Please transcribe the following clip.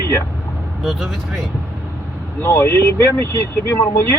Є. Ну то відкрий. Ну, і вимішай собі мармулі.